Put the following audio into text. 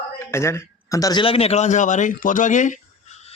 અને તારે છેલ્લા કે નીકળવાનું છે સવારે 5 વાગે?